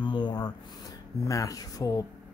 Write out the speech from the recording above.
More masterful.